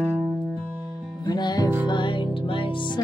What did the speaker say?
When I find myself.